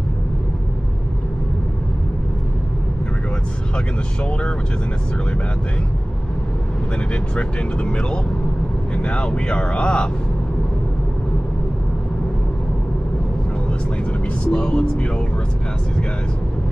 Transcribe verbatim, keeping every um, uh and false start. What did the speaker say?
There we go, it's hugging the shoulder, which isn't necessarily a bad thing. But then it did drift into the middle, and now we are off. Oh, this lane's gonna be slow. Let's get over, let's pass these guys.